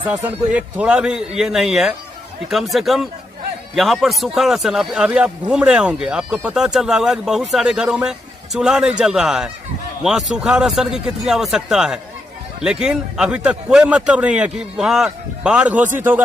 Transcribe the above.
प्रशासन को एक थोड़ा भी ये नहीं है कि कम से कम यहाँ पर सूखा राशन, अभी आप घूम रहे होंगे, आपको पता चल रहा होगा कि बहुत सारे घरों में चूल्हा नहीं जल रहा है, वहाँ सूखा राशन की कितनी आवश्यकता है, लेकिन अभी तक कोई मतलब नहीं है कि वहाँ बाढ़ घोषित होगा।